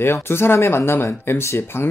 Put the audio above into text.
두 사람의 만남은 MC